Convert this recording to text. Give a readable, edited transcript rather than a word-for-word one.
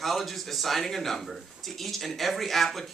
Colleges assigning a number to each and every applicant.